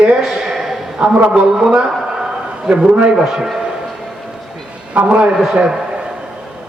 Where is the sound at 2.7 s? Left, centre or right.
Centre.